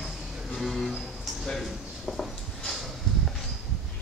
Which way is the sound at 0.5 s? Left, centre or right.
Centre.